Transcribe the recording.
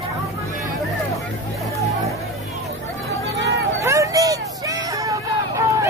Who needs shields?